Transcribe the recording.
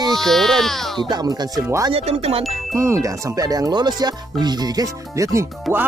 Keren. Kita amankan semuanya teman-teman. Jangan sampai ada yang lolos ya. Wih guys, lihat nih. Wow.